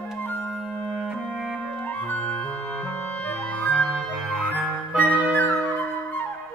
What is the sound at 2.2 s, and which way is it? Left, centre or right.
Music, left.